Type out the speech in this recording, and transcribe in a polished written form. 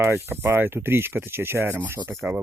Копають, тут річка тече, Черемош, така.